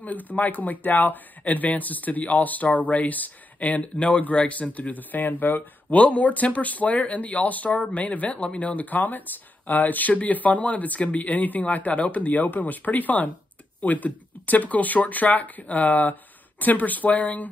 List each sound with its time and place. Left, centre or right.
0.0 s speech: left